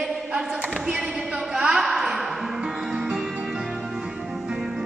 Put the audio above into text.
Alza sul piede che tocca a te.